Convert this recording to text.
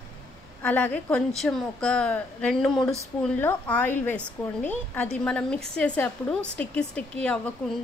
అలాగే కొంచెం ఒక 2-3 స్పూన్లు ఆయిల్ వేసుకోండి. అది మనం మిక్స్ చేసేటప్పుడు స్టిక్కీ స్టిక్కీ అవ్వకుండా.